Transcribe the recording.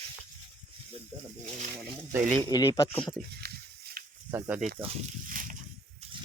Ganda, nabuo yung ano mo. Ito, ilipat ko pa ito. Saan to dito?